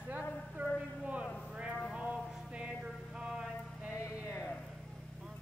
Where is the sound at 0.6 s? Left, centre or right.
Right.